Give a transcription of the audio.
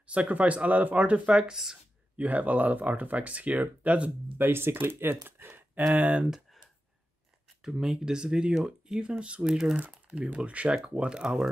Sacrifice a lot of artifacts. You have a lot of artifacts here. That's basically it. And to make this video even sweeter, we will check what our